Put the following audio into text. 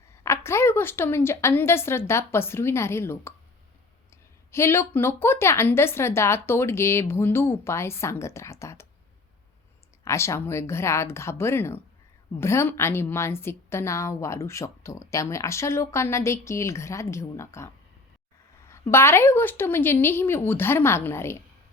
11वी गोष्ट म्हणजे अंधश्रद्धा पसरविणारे लोक. हे लोक नको त्या अंधश्रद्धा, तोडगे, भोंदू उपाय सांगत राहतात. अशामुळे घरात घाबरणं, भ्रम आणि मानसिक तणाव वाढू शकतो. त्यामुळे अशा लोकांना देखील घरात घेऊ नका. 12वी गोष्ट म्हणजे नेहमी उधार मागणारे.